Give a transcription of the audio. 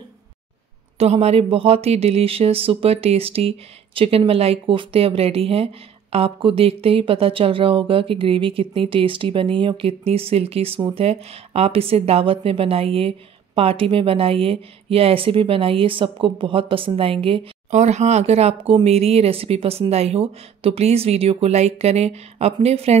तो हमारे बहुत ही delicious super tasty chicken मलाई कोफ्ते अब रेडी हैं। आपको देखते ही पता चल रहा होगा कि ग्रेवी कितनी टेस्टी बनी है और कितनी सिल्की स्मूथ है। आप इसे दावत में बनाइए, पार्टी में बनाइए या ऐसे भी बनाइए, सबको बहुत पसंद आएंगे। और हाँ, अगर आपको मेरी ये रेसिपी पसंद आई हो तो प्लीज़ वीडियो को लाइक करें, अपने फ्रेंड्स।